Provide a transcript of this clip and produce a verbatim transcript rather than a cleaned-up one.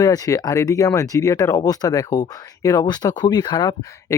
হয়ে আছে। আর এদিকে আমার জিরিয়াটার অবস্থা দেখো, এর অবস্থা খুবই খারাপ।